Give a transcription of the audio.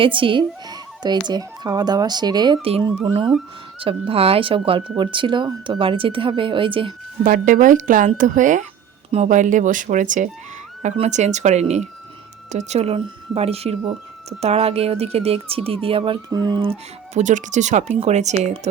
গেছি। তো এই যে খাওয়া দাওয়া সেরে তিন বোনু সব ভাই সব গল্প করছিল। তো বাড়ি যেতে হবে। ওই যে বার্থডে বয় ক্লান্ত হয়ে মোবাইল নিয়ে বসে পড়েছে, এখনও চেঞ্জ করেনি। তো চলুন বাড়ি ফিরবো। তো তার আগে ওদিকে দেখছি দিদি আবার পুজোর কিছু শপিং করেছে। তো।